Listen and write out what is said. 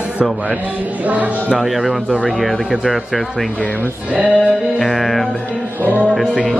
So much. Now everyone's over here. The kids are upstairs playing games and they're singing.